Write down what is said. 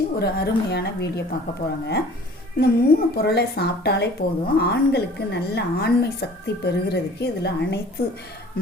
ஒரு அருமையான வீடியோ பார்க்க போகிறோங்க. இந்த 3 பொருளை சாப்பிட்டாலே போதும், ஆண்களுக்கு நல்ல ஆண்மை சக்தி பெறுகிறதுக்கு இதில் அனைத்து